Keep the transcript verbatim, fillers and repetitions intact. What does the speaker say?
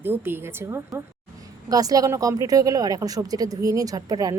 খিদেও পেয়ে গেছে গো। গাছ লাগানো কমপ্লিট হয়ে গেলো, আর এখন সবজিটা ধুয়ে নিয়ে ঝটপট রান্না।